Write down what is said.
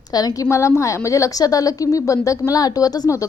कारण की मला म्हणजे लक्षात आलं की मी बंद, मला आठवतच नव्हतं.